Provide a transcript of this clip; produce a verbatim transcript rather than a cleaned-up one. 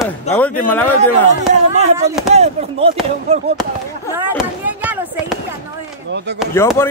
La última, la última. Más por ustedes, pero no, dije, mejor para allá. No, también ya lo seguía, ¿no? Yo por